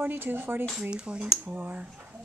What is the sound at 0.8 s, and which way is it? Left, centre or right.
Speech, centre.